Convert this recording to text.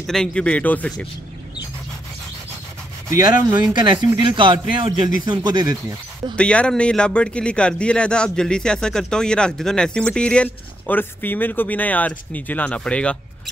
इतना इंक्यूबेट हो सके। तो यार हम लोग इनका नेस्टिंग मटेरियल काट रहे हैं और जल्दी से उनको दे देते हैं। तो यार हमने ये लव बर्ड के लिए कर दिया अलहदा। अब जल्दी से ऐसा करता हूँ, ये रख देता हूँ नेस्टिंग मटेरियल, और उस फीमेल को भी ना यार नीचे लाना पड़ेगा।